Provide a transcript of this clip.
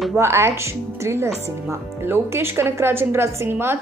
Action thriller cinema. Lokesh ಕನಕರಾಜನ್ರ cinema.